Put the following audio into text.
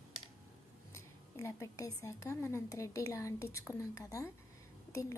ఇలా పెట్టేశాక మనం థ్రెడ్ ఇలా అంటించుకున్నాం కదా, దీనిలో.